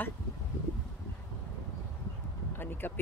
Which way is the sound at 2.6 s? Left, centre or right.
Left.